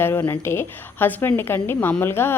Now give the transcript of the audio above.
అని అంటే హస్బెండ్కి అండి మామూలుగా.